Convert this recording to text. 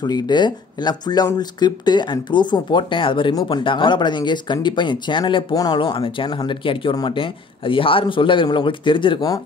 சொல்லிக்கிட்டு எல்லாம் ஃபுல்லாக full script and ப்ரூஃபும் போட்டேன். அதை ரிமூவ் பண்ணிட்டாங்க. கவலைப்படாதீங்க கேஸ், கண்டிப்பாக என் சேனலே போனாலும் அந்த சேனல் 100K அடிக்க விட மாட்டேன். அது யாருன்னு சொல்ல விரும்பல, உங்களுக்கு தெரிஞ்சிருக்கும்.